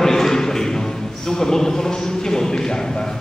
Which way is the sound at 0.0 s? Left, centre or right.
Centre.